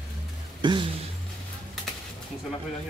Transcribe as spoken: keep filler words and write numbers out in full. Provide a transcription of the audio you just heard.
Das muss ja nachher wieder hier.